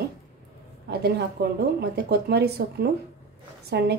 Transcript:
ಅದನ್ನು ಹಾಕ್ಕೊಂಡು ಮತ್ತು ಕೊತ್ತಂಬರಿ ಸೊಪ್ಪನ್ನು ಸಣ್ಣ.